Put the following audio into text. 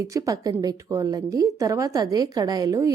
ఇచ్చి పక్కన పెట్టుకోవాలండి. తర్వాత అదే కడాయిలో.